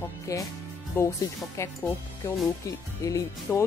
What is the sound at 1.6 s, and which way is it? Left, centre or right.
Speech, centre.